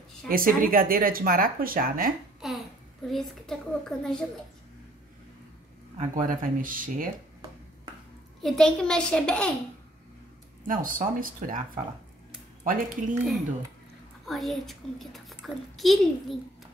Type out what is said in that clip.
Esse brigadeiro é de maracujá, né? É, por isso que tá colocando a geleia. Agora vai mexer. E tem que mexer bem. Não, só misturar, fala. Olha que lindo. É. Ó, gente, como que tá ficando. Que lindo.